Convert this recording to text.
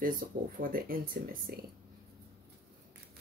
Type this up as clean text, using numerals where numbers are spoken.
Physical, for the intimacy.